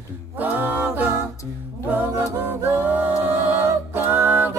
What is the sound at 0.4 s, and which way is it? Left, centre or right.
A capella, right.